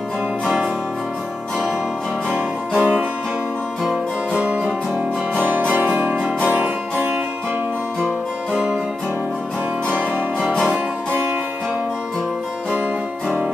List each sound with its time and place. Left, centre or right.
2.8 s music: right
3.8 s music: centre
4.4 s music: right
9.8 s music: right